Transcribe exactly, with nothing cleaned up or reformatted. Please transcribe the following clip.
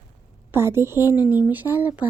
పదిహేను నిమిషాల.